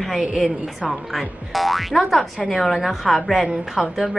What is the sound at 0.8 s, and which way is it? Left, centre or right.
A woman's voice, centre.